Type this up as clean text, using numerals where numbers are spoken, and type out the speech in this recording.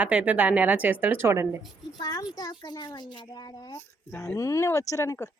అయితే దాన్ని ఎలా చేస్తాడో చూడండి. ఈ పాము తోకనే ఉన్నాడు ఆడే. అన్నీ వచ్చురా నీకు.